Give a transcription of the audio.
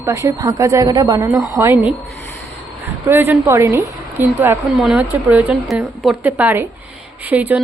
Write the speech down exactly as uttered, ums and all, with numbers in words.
পাশের ফাঁকা জায়গাটা বানানো হয়নি, প্রয়োজন পড়েনি, কিন্তু এখন মনে হচ্ছে প্রয়োজন পড়তে পারে, সেই জন্য।